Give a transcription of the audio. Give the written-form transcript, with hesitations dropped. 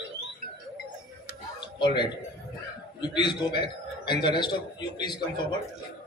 All right. You please go back, and the rest of you please come forward.